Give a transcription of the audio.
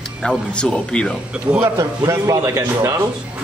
That would be too OP though. Who got the What do you mean, like at McDonald's?